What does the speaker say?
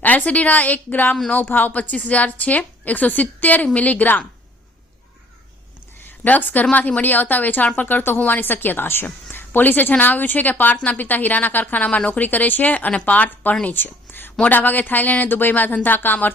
એલએસડીના 1 ગ્રામનો ભાવ 25,000 છે. 170 milligram drugs ઘરમાંથી મળી આવતા વેચાણ પર કરતો હોવાની શક્યતા છે. પોલીસે જણાવ્યું છે કે પાર્થના પિતા હીરાના કારખાનામાં નોકરી કરે છે અને પાર્થ પરણિત છે. મોટાભાગે થાઈલેન્ડ અને દુબઈમાં ધંધા કામ.